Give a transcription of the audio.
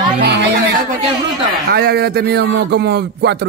Ah, ya hubiera tenido como 4.